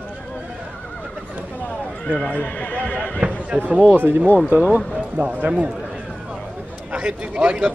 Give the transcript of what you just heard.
E frumos, e de muntă, nu? Da, de muntă.